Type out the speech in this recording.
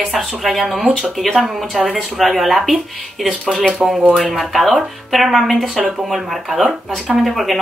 Estar subrayando mucho, que yo también muchas veces subrayo a lápiz y después le pongo el marcador, pero normalmente solo pongo el marcador, básicamente porque